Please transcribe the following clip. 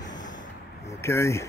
Okay.